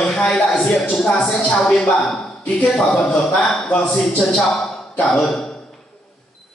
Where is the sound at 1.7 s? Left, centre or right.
Centre.